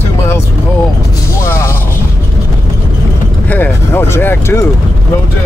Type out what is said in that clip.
2 miles from home. Wow. Yeah, no jack too. No jack.